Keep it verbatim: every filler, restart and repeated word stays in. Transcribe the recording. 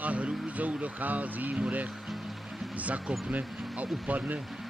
A hrůzou dochází mu dech. Zakopne a upadne.